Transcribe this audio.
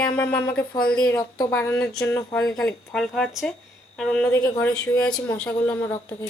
আমার মামাকে ফল দিয়ে রক্ত বাড়ানোর জন্য ফল খাওয়াচ্ছে, আর অন্যদিকে ঘরে শুয়ে আছি, মশাগুলো আমার রক্ত খেয়ে।